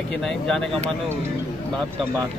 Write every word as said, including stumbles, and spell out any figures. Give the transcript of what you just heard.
कि नहीं जाने का मन है, बात का बात।